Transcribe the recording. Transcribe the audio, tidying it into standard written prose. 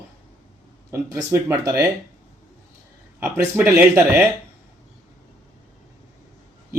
ಒಂದು press meet ಮಾಡ್ತಾರೆ. ಆ ಪ್ರೆಸ್ ಮೀಟಲ್ಲಿ ಹೇಳ್ತಾರೆ.